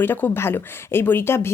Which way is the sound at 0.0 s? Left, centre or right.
Left.